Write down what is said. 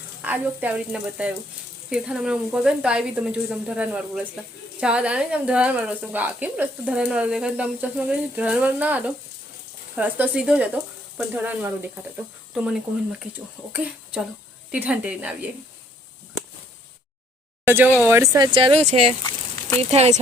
આજ વખતે આવી રીતના બતાવ્યું. તીર્થાને હમણાં મૂકવા ગયો ને તો આવી તમે જોયું, તમે ધરાનવાળું રસ્તા જવા દાણે આમ ધરાનવાળો રસ્તો, આ કેમ રસ્તો ધરાનવાળો દેખાય? તમે ચશ્મા કરી ધરાનવાળો ના હતો, રસ્તો સીધો જ હતો, પણ ધરાનવાળો દેખાતો હતો. તો મને કોમેન્ટમાં કહેજો. ઓકે, ચાલો તીર્થાને તેડીને આવીએ. જો વરસાદ ચાલુ છે, તીર્થાને.